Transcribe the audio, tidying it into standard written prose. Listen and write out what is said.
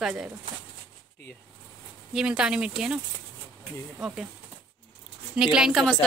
आ जाएगा। ये मुल्तानी मिट्टी है ना? ओके। निकलाइन का।